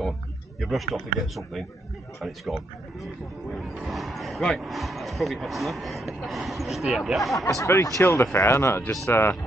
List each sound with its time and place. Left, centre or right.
0.6 s speech: centre
7.3 s speech: left